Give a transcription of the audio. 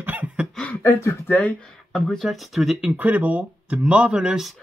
And today I'm going to react to the incredible, the marvelous